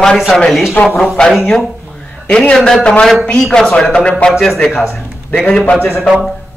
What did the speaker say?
તમારી સામે list of group આવી ગયું. એની અંદર તમારે પી કરશો એટલે તમને પરચેસ દેખાશે. દેખાય છે પરચેસ એકાઉન્ટ?